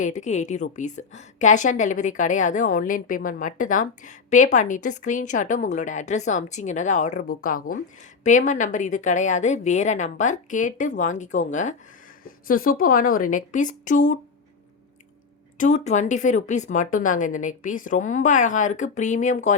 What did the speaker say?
ரேட்டுக்கு 80 rupees. Cash on delivery கிடையாது. Online payment மட்டும் தான். பே பண்ணிவிட்டு ஸ்க்ரீன்ஷாட்டும் உங்களோட அட்ரஸும் அமிச்சிங்கன்னா தான் ஆர்டர் புக் ஆகும். பேமெண்ட் நம்பர் இது கிடையாது, வேறு நம்பர் கேட்டு வாங்கிக்கோங்க. ஸோ சூப்பரான ஒரு neck piece, 225 rupees மட்டும்தாங்க. இந்த நெக் பீஸ் ரொம்ப அழகாக இருக்குது. ப்ரீமியம்.